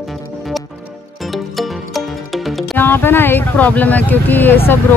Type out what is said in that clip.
यहाँ पे ना एक प्रॉब्लम है क्योंकि ये सब।